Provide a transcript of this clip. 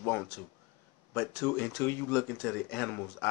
Want to. But until you look into the animal's